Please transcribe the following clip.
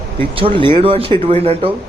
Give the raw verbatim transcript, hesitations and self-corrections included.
పిచ్చోడు లేడు అంటే ఎటు పోయిండంటావు?